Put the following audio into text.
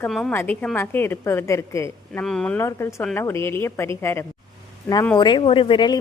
அதிகமாக இருப்பதற்கு நம் முன்னோர்கள் சொன்ன ஒரு எளிய பரிகாரம். நாம் ஒரே ஒரு விரலி.